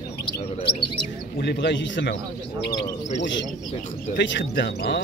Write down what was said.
واللي بغى يجي يسمعوا. واش فايت خدام.